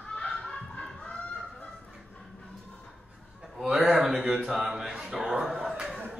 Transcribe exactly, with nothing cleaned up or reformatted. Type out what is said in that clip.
Well, they're having a good time next door.